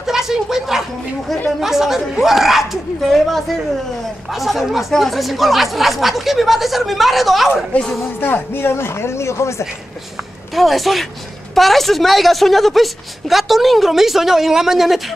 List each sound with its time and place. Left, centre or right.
0.0 s a sound: centre
1.6 s a woman's voice: centre
8.2 s speech: left
10.5 s a woman's voice: centre